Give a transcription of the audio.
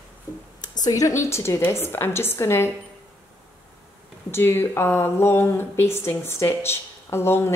So you don't need to do this, but I'm just going to do a long basting stitch along